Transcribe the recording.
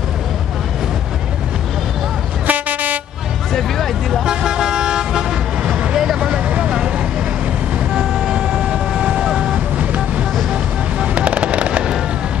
Você viu aí de lá? E ainda mais.